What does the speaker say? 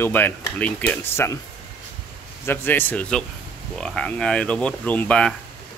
Bền, linh kiện sẵn, rất dễ sử dụng của hãng iRobot Roomba.